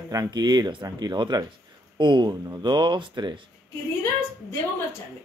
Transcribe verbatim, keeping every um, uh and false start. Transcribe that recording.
Tranquilos, tranquilos, otra vez. Uno, dos, tres. Queridas, debo marcharme.